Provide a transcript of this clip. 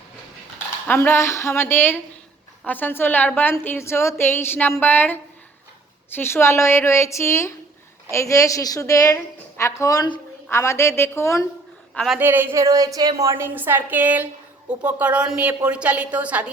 আমরা আমাদের Asansol urban 323 number শিশু আলয়ে রয়েছি। এই যে শিশুদের এখন আমাদের দেখুন, আমাদের এই যে রয়েছে মর্নিং সার্কেল উপকরণ নিয়ে পরিচালিত স্বাধীন।